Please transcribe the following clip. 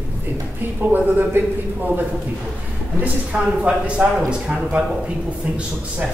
In people, whether they're big people or little people. And this is kind of like, this arrow is kind of like what people think success